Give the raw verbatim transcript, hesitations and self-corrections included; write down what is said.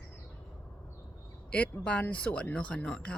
เอ็ดบ้านสวนเนาะค่ะเนาะถ้า